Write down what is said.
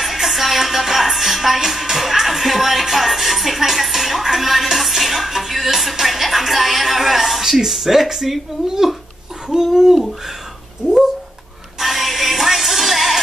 'Cause I am the boss. Buy anything, I don't care what it costs. Take like casino, Armani Moschino. If you the Supreme, then I'm Diana Ross. She's sexy. Ooh. Ooh. Ooh. Wine to the left.